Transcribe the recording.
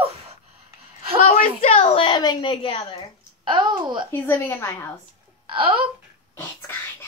But we're still living together. Oh. He's living in my house. Oh. It's kind